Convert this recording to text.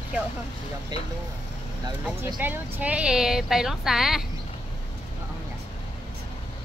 Kiểu chị bé lú chế bay lóng xa.